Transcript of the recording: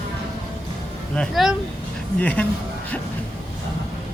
เลย เย็น เย็น